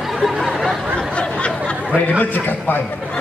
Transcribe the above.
Vareli machikatpai.